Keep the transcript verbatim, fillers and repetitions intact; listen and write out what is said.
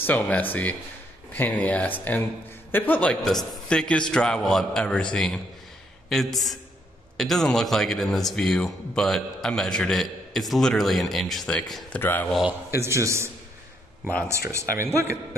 So messy, pain in the ass. And they put like the thickest drywall I've ever seen. It's, it doesn't look like it in this view, but I measured it. It's literally an inch thick, the drywall. It's just monstrous. I mean, look at